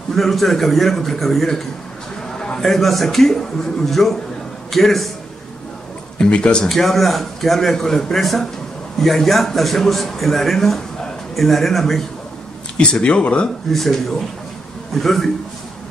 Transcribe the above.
Una lucha de cabellera contra cabellera aquí. Es más, aquí, yo, ¿quieres? En mi casa. Que hable con la empresa y allá la hacemos en la Arena México. Y se dio, ¿verdad? Y se dio. Entonces,